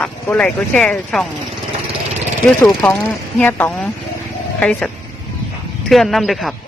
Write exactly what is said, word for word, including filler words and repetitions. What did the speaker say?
กดไลค์กดแชร์ช่อง YouTube ของเฮียต๋อง ไทยสะ เทือนนำด้วยครับ